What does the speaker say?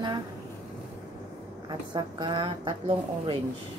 At saka tatlong orange.